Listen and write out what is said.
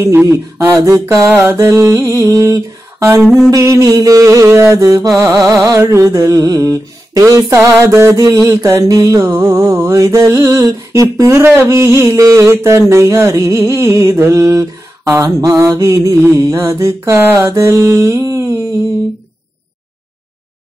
அது காதல், அன்பினிலே அது வாழுதல், பேசாததில் தன்னில் ஓய்தல், இப்பிறவியிலே தன்னை அறிதல், ஆன்மாவினில் அது காதல்.